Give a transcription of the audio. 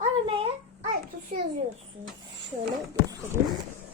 Aramaya Altus yazıyorsunuz. Şöyle göstereyim.